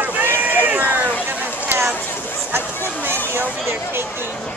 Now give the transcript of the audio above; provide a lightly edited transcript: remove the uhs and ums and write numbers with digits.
We're gonna have a kid maybe over there taking.